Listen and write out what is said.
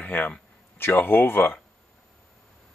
Jehovah.